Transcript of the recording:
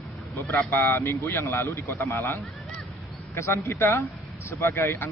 Beberapa minggu yang lalu di Kota Malang, kesan kita sebagai